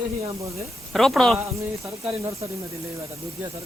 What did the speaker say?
દેશી આંબો છે. રોપડો. આ અમે સરકારી નર્સરીમાંથી લેવા હતા, દુધિયા.